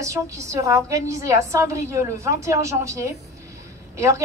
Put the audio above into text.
Qui sera organisée à Saint-Brieuc le 21 janvier et